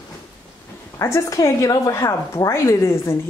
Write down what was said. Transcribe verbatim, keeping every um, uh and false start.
I just can't get over how bright it is in here.